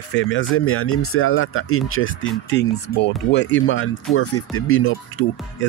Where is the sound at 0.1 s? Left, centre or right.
Left.